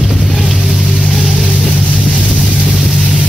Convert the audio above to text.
(no speech)